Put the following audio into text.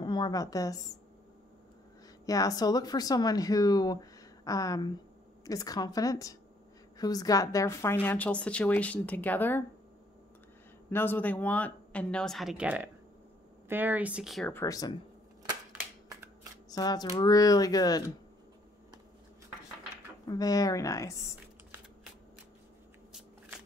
More about this. Yeah, so look for someone who is confident, who's got their financial situation together, knows what they want, and knows how to get it. Very secure person. So that's really good. Very nice.